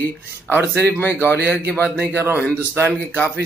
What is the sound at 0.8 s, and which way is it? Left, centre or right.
Speech, left.